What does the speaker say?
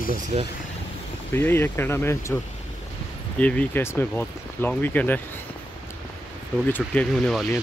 बस है। तो यही है कनाडा में जो ये वीक है, इसमें बहुत लॉन्ग वीकेंड है, लोगों की छुट्टियाँ भी होने वाली हैं।